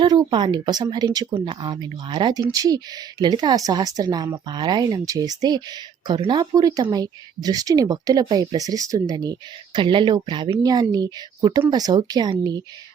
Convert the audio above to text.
రూపాన్ని ఉపసంహరించుకున్న ఆమెను ఆరాధించి లలితా సహస్రనామ పారాయణం చేస్తే కరుణాపూరితమై దృష్టిని భక్తులపై ప్రసరిస్తుందని, కళ్ళలో ప్రావీణ్యాన్ని, కుటుంబ సౌఖ్యాన్ని,